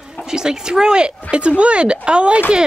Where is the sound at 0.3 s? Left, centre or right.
Centre.